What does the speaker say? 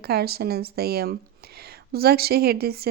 Karşınızdayım. Uzak Şehir dizisi.